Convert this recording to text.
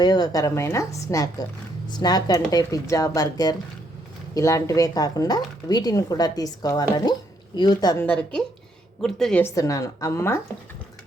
ఉపయోగకరమైన snack. Snack అంటే pizza, burger ఇలాంటివే కాకుండా వీటిని కూడా తీసుకోవాలని యూత్ అందరికీ గుర్తు చేస్తున్నాను. అమ్మ.